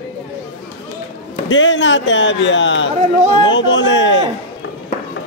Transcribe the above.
दे ना टॅब यार, no ball आहे.